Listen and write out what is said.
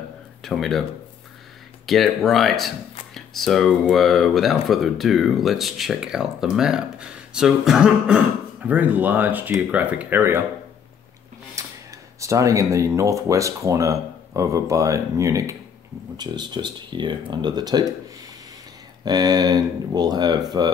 Tell me to get it right. So without further ado, let's check out the map. So a very large geographic area, starting in the northwest corner over by Munich, which is just here under the tape. And we'll have